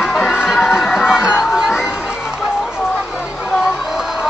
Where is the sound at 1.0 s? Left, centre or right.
Centre.